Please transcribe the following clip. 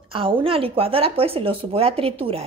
A una licuadora pues los voy a triturar.